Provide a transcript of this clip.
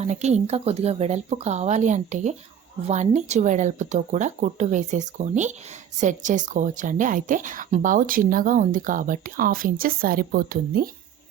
మనకి ఇంకా కొద్దిగా వెడల్పు కావాలి అంటే 1 ఇంచు వెడల్పుతో కూడా కుట్టు వేసేసుకొని సెట్ చేసుకోవచ్చండి. అయితే బౌ చిన్నగా ఉంది కాబట్టి హాఫ్ ఇంచ్ సరిపోతుంది.